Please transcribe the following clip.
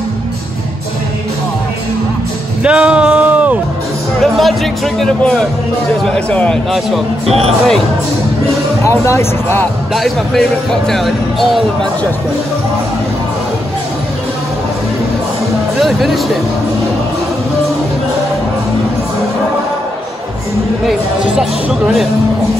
No! The magic trick didn't work. Cheers, mate. It's all right. Nice one. Mate, how nice is that? That is my favourite cocktail in all of Manchester. I nearly finished it. Mate, it's just that sugar in it.